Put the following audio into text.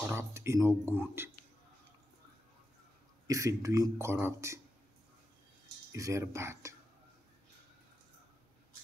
Corrupt e no good. If you doing corrupt, e very bad.